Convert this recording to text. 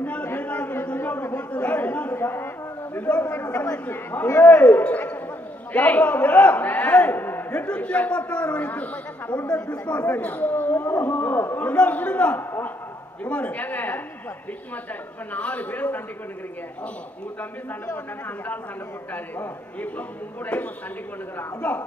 856 வயசு கொண்ட பிஸ்வாசையா உன்னால் முடிந்தா? இப்ப 4 பேர் சண்டைக்கு பண்ணுகிறீங்க. உங்க தம்பி சண்டை போட்டாங்க, அந்த ஆள் சண்டை போட்டாரு. இப்ப உங்க கூட சண்டைக்கு பண்ணுகிறான்.